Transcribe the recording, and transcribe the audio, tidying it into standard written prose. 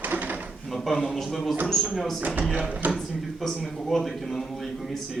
Напевно, можливо, зрушення, ось які є сім підписаних угод, які на минулій комісії.